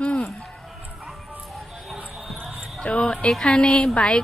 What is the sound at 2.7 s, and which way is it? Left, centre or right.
A woman's voice, centre.